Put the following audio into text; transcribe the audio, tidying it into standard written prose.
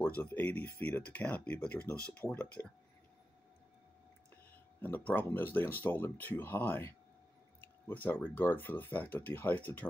Of 80 feet at the canopy, but there's no support up there. And the problem is they installed them too high without regard for the fact that the height determined.